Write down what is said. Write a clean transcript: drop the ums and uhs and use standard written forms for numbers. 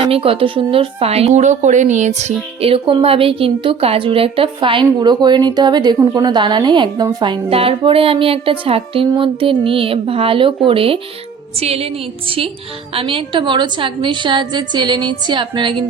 আমি কত সুন্দর ফাইন গুঁড়ো করে নিয়েছি। এরকমভাবেই কিন্তু কাজুর একটা ফাইন গুঁড়ো করে নিতে হবে। দেখুন কোনো দানা নেই, একদম ফাইন। তারপরে আমি একটা ছাঁকনির মধ্যে নিয়ে ভালো করে চেলে নিচ্ছি। আমি একটা বড় ছাঁকনির সাহায্যে চেলে নিচ্ছি, আপনারা কিন্তু